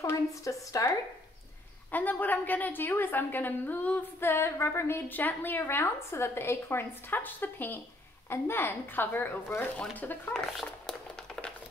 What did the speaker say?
Acorns to start. And then what I'm gonna do is I'm gonna move the Rubbermaid gently around so that the acorns touch the paint and then cover over onto the card.